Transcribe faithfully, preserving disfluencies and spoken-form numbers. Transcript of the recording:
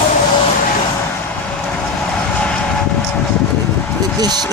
This.